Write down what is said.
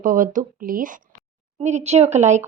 పోవద్దు ప్లీజ్. మీరు ఇచ్చే ఒక లైక్.